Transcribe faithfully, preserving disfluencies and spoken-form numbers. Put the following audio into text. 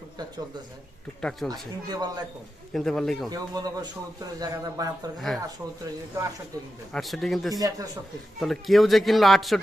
টুকটাক চলতেছে। টুকটাক চলছে। কিনতে পারলে কম। কিনতে পারলেই কম। কেউ মনে করে সত্তরের জায়গাটা বাহাত্তর কিনে, আর সত্তরের জায়গায় কেউ আটষট্টি কিনতে। আটষট্টি কিনতে। তিন একটা সত্তর। তাহলে কেউ যে কিনলো আটষট্টি।